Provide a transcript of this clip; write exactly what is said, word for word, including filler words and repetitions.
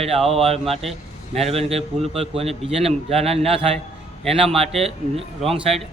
આવવા માટે મહેરબાની કરી પુલ ઉપર કોઈને બીજાને જાનહાની ના થાય એના માટે રોંગ સાઈડ.